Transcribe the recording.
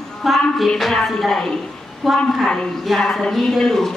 ความเจ็บยาสิใดความไข่ยาสนีได้ลูก